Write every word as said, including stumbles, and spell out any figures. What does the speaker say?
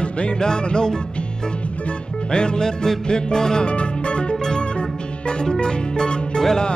Name down a note and let me pick one out. Well, I.